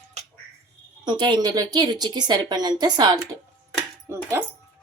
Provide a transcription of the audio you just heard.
ఇంకా ఇందులోకి రుచికి సరిపడినంత సాల్ట్, ఇంకా.